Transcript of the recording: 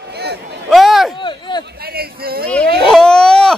เฮ้ย โอ้